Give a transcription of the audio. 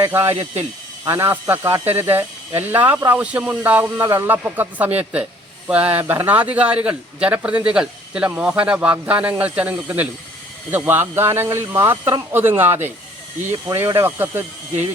കാര്യത്തിൽ അനാസ്ഥ കാട്ടരുത്. എല്ലാ പ്രാവശ്യമുണ്ടാകുന്ന വെള്ളപ്പൊക്ക സമയത്ത് ഭരണാധികാരികൾ, ജനപ്രതിനിധികൾ ചില മോഹന വാഗ്ദാനങ്ങൾ ജനങ്ങൾക്ക് നൽകും. ഇത് വാഗ്ദാനങ്ങളിൽ മാത്രം ഒതുങ്ങാതെ ഈ പുഴയുടെ വക്കത്ത്.